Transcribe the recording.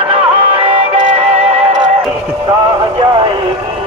कहाँ जाएगी।